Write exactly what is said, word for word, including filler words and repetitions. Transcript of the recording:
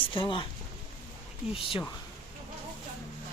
Стала. І все.